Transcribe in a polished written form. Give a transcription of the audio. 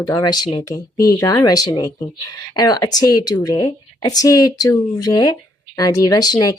တော့ rational ကိန်း b က rational ကိန်းအဲ့တော့အခြေတူတယ်အခြေတူတဲ့ဒီ rational.